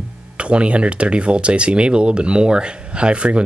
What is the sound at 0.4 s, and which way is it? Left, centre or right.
Speech, right.